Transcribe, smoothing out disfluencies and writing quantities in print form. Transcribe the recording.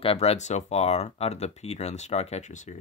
I've read so far out of the Peter and the Starcatcher series.